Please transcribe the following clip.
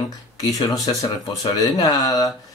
Que ellos no se hacen responsables de nada.